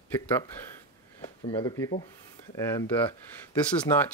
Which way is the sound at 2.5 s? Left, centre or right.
Centre.